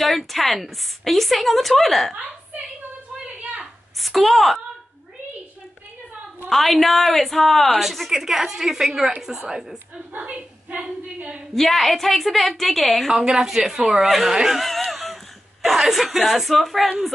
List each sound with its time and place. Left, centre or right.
0.3 s a woman's voice: centre
2.1 s a sound: right
4.0 s a woman's voice: centre
6.5 s a woman's voice: centre
8.1 s a woman's voice: centre
10.1 s a woman's voice: right
11.5 s a woman's voice: centre
13.2 s a woman's voice: centre
14.6 s a sound: centre
15.6 s a woman's voice: centre